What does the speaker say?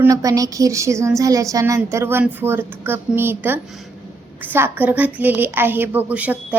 पूर्णपणे खीर शिजून झाल्याच्या नंतर 1/4 कप मी इथं साखर घातलेली आहे, बघू शकता.